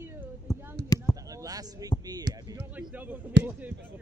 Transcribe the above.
You, the young you, not the old you. Last week me. I mean. You got like double K tape.